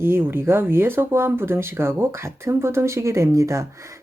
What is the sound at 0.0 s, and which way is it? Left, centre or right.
Speech, right.